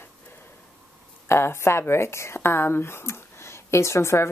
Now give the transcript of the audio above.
Fabric is from Forever.